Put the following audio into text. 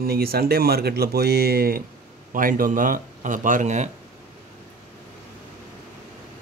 இன்றைக்கி சண்டே மார்க்கெட்டில் போய் வாங்கிட்டு வந்தோம். அதை பாருங்கள்.